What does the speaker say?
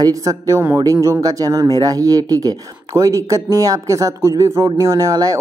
खरीद सकते हो। मोडिंग जोन का चैनल मेरा ही है, ठीक है, कोई दिक्कत नहीं है, आपके साथ कुछ भी फ्रॉड नहीं होने वाला है।